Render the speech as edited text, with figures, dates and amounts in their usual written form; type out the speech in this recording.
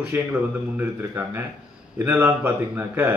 விஷயங்களை வந்து முன்னிறுத்திருக்காங்க. என்னெல்லாம் பார்த்தீங்கன்னாக்க,